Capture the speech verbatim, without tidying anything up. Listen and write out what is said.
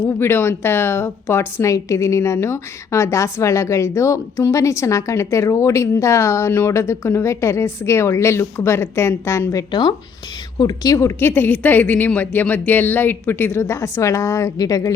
ಹೂ ಬಿಡೋವಂಥ ಪಾಟ್ಸ್ನ ಇಟ್ಟಿದ್ದೀನಿ ನಾನು, ದಾಸವಾಳಗಳದ್ದು. ತುಂಬಾ ಚೆನ್ನಾಗಿ ಕಾಣುತ್ತೆ. ರೋಡಿಂದ ನೋಡೋದಕ್ಕೂ ಟೆರೆಸ್ಗೆ ಒಳ್ಳೆ ಲುಕ್ ಬರುತ್ತೆ ಅಂತ ಅಂದ್ಬಿಟ್ಟು ಹುಡುಕಿ ಹುಡುಕಿ ತೆಗಿತಾ ಇದ್ದೀನಿ. ಮಧ್ಯೆ ಮಧ್ಯೆ ಎಲ್ಲ ಇಟ್ಬಿಟ್ಟಿದ್ರು ದಾಸವಾಳ ಗಿಡಗಳು.